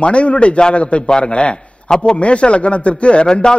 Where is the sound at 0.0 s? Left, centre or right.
Left.